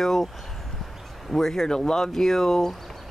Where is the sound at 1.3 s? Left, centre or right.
Centre.